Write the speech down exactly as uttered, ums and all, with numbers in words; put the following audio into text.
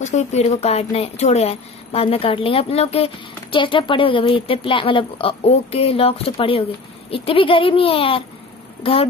उसको भी पेड़ को काटना है, छोड़ो यार बाद में काट लेंगे। अपने लोग के चेस्ट में पड़े हो गए भाई इतने प्लान, मतलब ओके लॉक्स तो पड़े हो गए, इतने भी गरीब नहीं है यार घर।